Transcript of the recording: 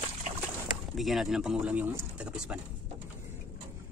Bigyan natin ng pangulam yung taga-pispan.